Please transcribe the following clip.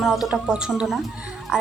অতটা পছন্দ না। আর